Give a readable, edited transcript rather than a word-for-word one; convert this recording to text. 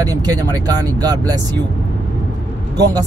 Mkenya Marekani, God bless you. Gonga.